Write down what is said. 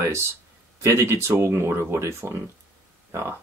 Als Pferde gezogen oder wurde von